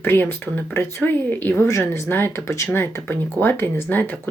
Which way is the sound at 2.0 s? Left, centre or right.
Left.